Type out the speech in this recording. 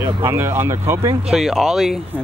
On the coping? So you ollie.